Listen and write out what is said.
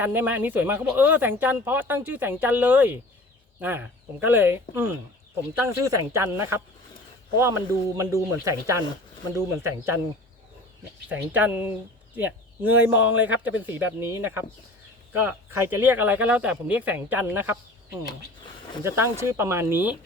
นทร์ได้ไหมอันนี้สวยมากเขาบอกเออแสงจันทร์เพราะตั้งชื่อแสงจันทร์เลย ผมก็เลย ผมตั้งชื่อแสงจันทร์นะครับ เพราะว่ามันดูเหมือนแสงจันทร์มันดูเหมือนแสงจันทร์ เนี่ยแสงจันทร์เนี่ยเงยมองเลยครับ จะเป็นสีแบบนี้นะครับ ก็ใครจะเรียกอะไรก็แล้วแต่ผมเรียกแสงจันทร์นะครับ ผมจะตั้งชื่อประมาณนี้